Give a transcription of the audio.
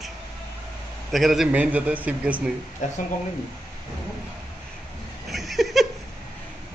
তেখেত আজি মেইন যাতে চিফ গেষ্ট নেকি? একশ্যন কম নেকি?